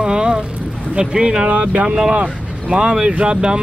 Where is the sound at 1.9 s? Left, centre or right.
Centre.